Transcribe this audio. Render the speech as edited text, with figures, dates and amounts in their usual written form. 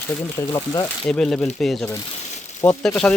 কিন্তু শাড়িগুলো আপনারা অ্যাভেলেবেল পেয়ে যাবেন। প্রত্যেকটা শাড়ি।